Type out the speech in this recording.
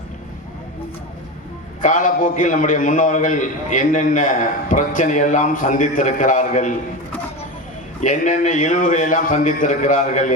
காலப்போக்கில் நம்முடைய முன்னோர்கள் என்னென்ன பிரச்சனையெல்லாம் சந்தித்திருக்கிறார்கள், என்னென்ன இழிவுகள் எல்லாம் சந்தித்திருக்கிறார்கள்.